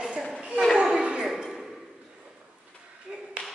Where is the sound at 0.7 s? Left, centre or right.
Right.